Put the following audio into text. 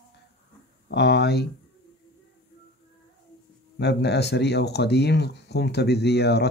I مبنى أثري أو قديم قمت بزيارته.